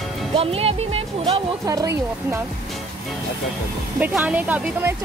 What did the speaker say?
गमले अभी मैं पूरा वो कर रही हूँ अपना। अच्छा। बिठाने का। अभी तो मैं।